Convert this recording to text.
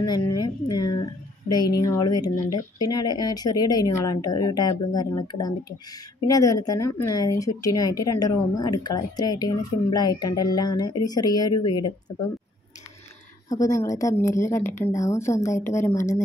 തന്നെ dining hall വരുന്നുണ്ട്. പിന്നെ അവിടെ ചെറിയ ഡൈനിങ് ഹാളാണ് കേട്ടോ, ഒരു ടേബിളും കാര്യങ്ങളൊക്കെ ഇടാൻ പറ്റിയ. പിന്നെ അതുപോലെ തന്നെ അതിന് ചുറ്റിനുമായിട്ട് രണ്ട് റൂം, അടുക്കള, ഇത്രയായിട്ട് ഇങ്ങനെ സിമ്പിളായിട്ടുണ്ട് എല്ലാം. അങ്ങനെ ഒരു ചെറിയൊരു വീട്. അപ്പോൾ നിങ്ങൾ തമ്മിൽ കണ്ടിട്ടുണ്ടാവും സ്വന്തമായിട്ട് വരുമാനം.